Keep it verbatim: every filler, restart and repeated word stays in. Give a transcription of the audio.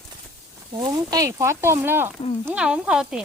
โอ้มึงใกล้พอต้มแล้วมึงเอาของเขาติ